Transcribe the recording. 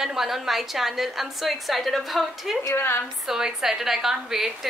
And one on my channel. I'm so excited about it. Even I'm so excited. I can't wait till